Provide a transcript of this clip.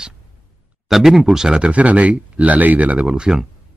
También impulsa la tercera ley, la ley de la devolución.